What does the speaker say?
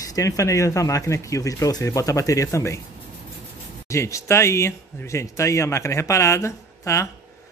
Tem que finalizar a máquina aqui, o vídeo pra vocês. Bota a bateria também. Gente, tá aí. Gente, tá aí a máquina reparada, tá?